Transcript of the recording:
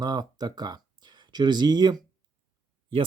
Така. Через її.